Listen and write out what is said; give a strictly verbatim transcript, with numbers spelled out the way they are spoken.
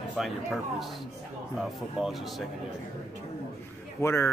and find your purpose, uh, football is just secondary. What are